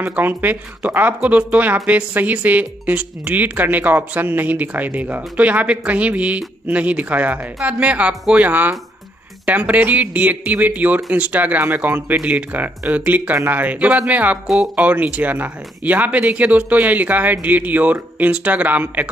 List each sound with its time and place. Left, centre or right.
0.0 s speech: right